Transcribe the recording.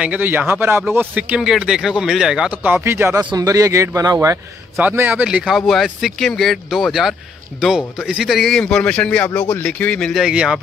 आएंगे तो यहाँ पर आप लोगों को सिक्किम गेट देखने को मिल जाएगा। तो काफ़ी ज़्यादा सुंदर ये गेट बना हुआ है, साथ में यहाँ पे लिखा हुआ है सिक्किम गेट 2002। तो इसी तरीके की इंफॉर्मेशन भी आप लोगों को लिखी हुई मिल जाएगी यहाँ पर।